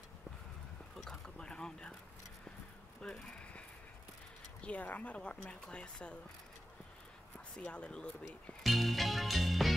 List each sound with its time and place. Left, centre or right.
0.9 s boat: centre
3.0 s a sound: centre
4.6 s a woman's voice: left
7.5 s a woman's voice: centre
8.6 s music: centre